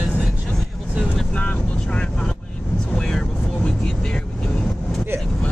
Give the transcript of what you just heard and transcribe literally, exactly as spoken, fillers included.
And she'll be able to, and if not, we'll try and find a way to where before we get there, we can Yeah. pick them up.